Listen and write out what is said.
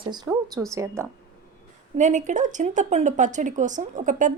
ప్రాసెస్లో చూసేద్దాం. నేను ఇక్కడ చింతపండు పచ్చడి కోసం ఒక పెద్ద